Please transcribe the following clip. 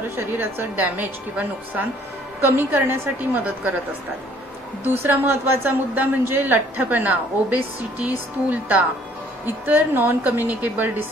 शरीराचं डॅमेज किंवा नुकसान कमी करण्यासाठी मदत करत असतात. दुसरा महत्त्वाचा मुद्दा म्हणजे लठ्ठपणा, ओबेसिटी, स्थूलता, इतर नॉन कम्युनिकेबल.